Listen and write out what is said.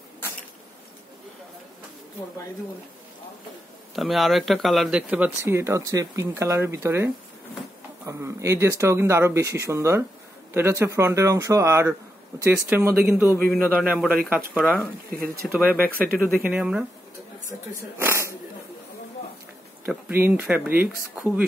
তো আমি আরো একটা কালার দেখতে পাচ্ছি, এটা হচ্ছে পিঙ্ক কালারের ভিতরে। এই ড্রেসটাও কিন্তু আরো বেশি সুন্দর। তো এটা হচ্ছে ফ্রন্টের অংশ, আর চেস্টের মধ্যে কিন্তু বিভিন্ন ধরনের এমব্রয়ডারি কাজ করা দেখে দিচ্ছি। তো ভাই ব্যাক সাইডটা একটু দেখে নিই আমরা। এটা প্রিন্ট ফ্যাব্রিক্স, খুবই